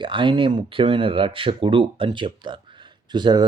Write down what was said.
ఆయనే ముఖ్యమైన రక్షకుడు అని చెప్తారు. చూసారు.